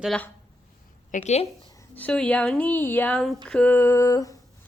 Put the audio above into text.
Itulah. Okay. So yang ni yang ke.